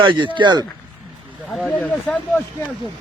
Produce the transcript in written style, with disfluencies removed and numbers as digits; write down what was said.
Git gel. Hadi yenge, sen de hoş geldin.